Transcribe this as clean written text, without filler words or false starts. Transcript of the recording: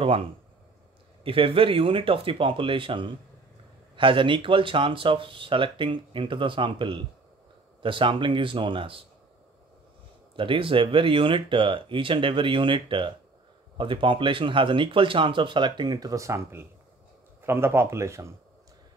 1. If every unit of the population has an equal chance of selecting into the sample, the sampling is known as. That is, every unit, each and every unit of the population has an equal chance of selecting into the sample from the population.